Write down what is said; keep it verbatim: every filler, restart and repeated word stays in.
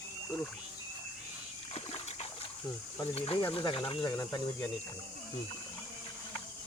হুম, পানি দিয়ে দিই, আপনি জায়গা আপনি জায়গা, পানি দিয়ে আনি এখানে। হুম।